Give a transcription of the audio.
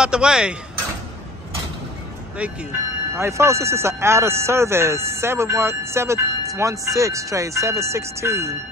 Out the way. Thank you. All right, folks, this is an out of service 716 train 716.